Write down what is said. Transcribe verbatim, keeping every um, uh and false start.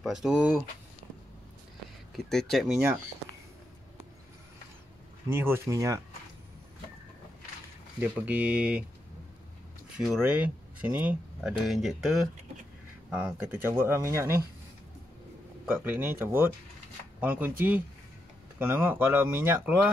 Lepas tu kita check minyak. Ni hose minyak. Dia pergi fuel rail sini ada injector. Ha, kita cabut lah minyak ni. Buka klik ni, cabut. On kunci. Tekan tengok kalau minyak keluar.